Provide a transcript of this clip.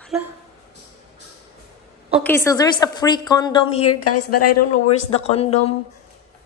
Hala. Okay, so there's a free condom here, guys, but I don't know where's the condom.